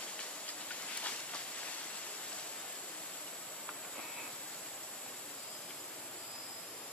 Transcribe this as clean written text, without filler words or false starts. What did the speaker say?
(no speech)